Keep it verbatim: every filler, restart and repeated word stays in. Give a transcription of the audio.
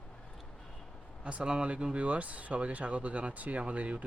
আসসালামু আলাইকুম ভিউয়ার্স, সবাইকে স্বাগত জানাচ্ছি আমাদের ইউটিউব।